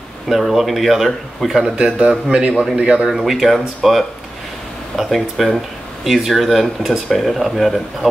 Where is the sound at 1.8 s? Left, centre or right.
Right.